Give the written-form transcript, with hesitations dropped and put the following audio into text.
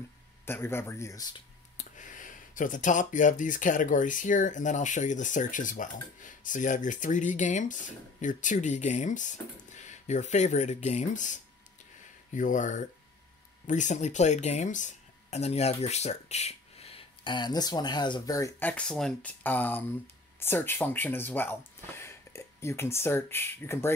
That we've ever used. So at the top, you have these categories here, and then I'll show you the search as well. So you have your 3D games, your 2D games, your favorited games, your recently played games, and then you have your search. And this one has a very excellent search function as well. You can search, you can break